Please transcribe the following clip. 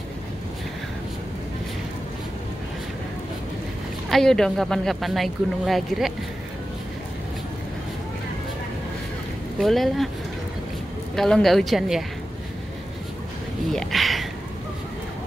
Ayo dong kapan-kapan naik gunung lagi, Rek. Boleh lah. Kalau nggak hujan ya. Iya.